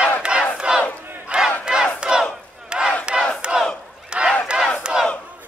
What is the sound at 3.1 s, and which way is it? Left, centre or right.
Crowd, centre.